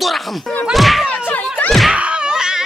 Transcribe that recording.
तोरा हम।